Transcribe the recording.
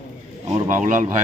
ଆମର ବାବୁଲାଲ ଭାଇ।